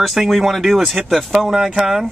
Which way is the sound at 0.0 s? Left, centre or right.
Centre.